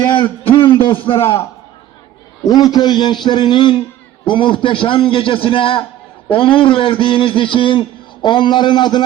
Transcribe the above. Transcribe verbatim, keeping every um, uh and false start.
Diğer tüm dostlara Uluköy gençlerinin bu muhteşem gecesine onur verdiğiniz için onların adına.